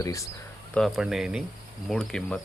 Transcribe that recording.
કરીશ તો આપણને એની મૂળ કિંમત.